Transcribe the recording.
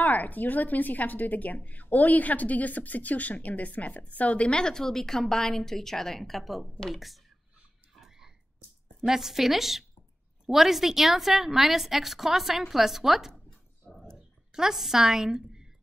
Usually it means you have to do it again. Or you have to do your substitution in this method. So the methods will be combined into each other in a couple weeks. Let's finish. What is the answer? Minus x cosine plus what? Plus sine.